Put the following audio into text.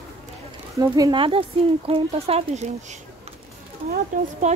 Não vi nada assim em conta, sabe, gente? Ah, tem uns potes.